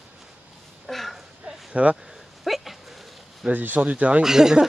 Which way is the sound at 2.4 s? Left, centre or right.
Centre.